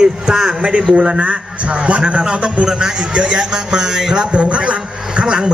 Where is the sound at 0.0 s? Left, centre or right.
Centre.